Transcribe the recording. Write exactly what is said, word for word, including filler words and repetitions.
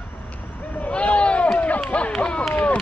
Oh!